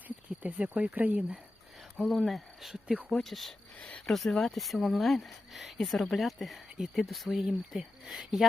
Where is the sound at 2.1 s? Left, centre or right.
Centre.